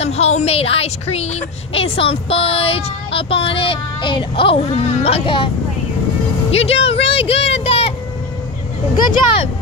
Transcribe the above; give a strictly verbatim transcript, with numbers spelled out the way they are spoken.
Some homemade ice cream and some fudge up on it. And oh my God. You're doing really good at that. Good job.